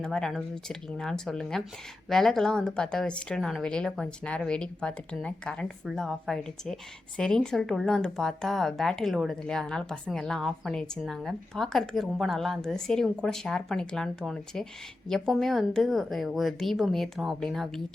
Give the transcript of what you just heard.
இந்த மாதிரி அனுபவிச்சிருக்கீங்களான்னு சொல்லுங்கள். விளக்கெல்லாம் வந்து பற்ற வச்சுட்டு நான் வெளியில் கொஞ்ச நேரம் வேடிக்கை பார்த்துட்டு இருந்தேன். கரண்ட் ஃபுல்லாக ஆஃப் ஆகிடுச்சு. சரின்னு சொல்லிட்டு உள்ளே வந்து பார்த்தா பேட்ரி லோடுது இல்லையா, அதனால் பசங்க எல்லாம் ஆஃப் பண்ணி வச்சுருந்தாங்க. பார்க்குறதுக்கே ரொம்ப நல்லா இருந்தது. சரி உங்க கூட ஷேர் பண்ணிக்கலான்னு தோணுச்சு. எப்போவுமே வந்து ஒரு தீபம் ஏற்றணும் அப்படின்னா வீட்டில்.